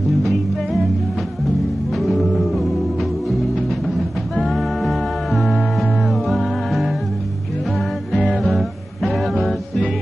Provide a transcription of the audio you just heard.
To be better. Ooh, my wife, could I never ever see.